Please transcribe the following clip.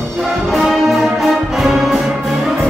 (no speech)